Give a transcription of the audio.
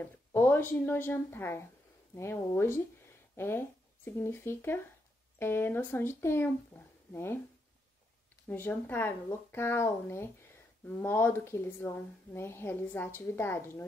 Hoje no jantar, né? Hoje significa noção de tempo, né? No jantar, no local, né? No modo que eles vão, né, realizar a atividade, no